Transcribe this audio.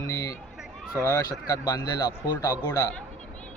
16व्या शतकात बांधलेला fort Agoda.